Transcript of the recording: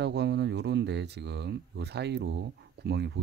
라고 하면은 요런데 지금 요 사이로 구멍이.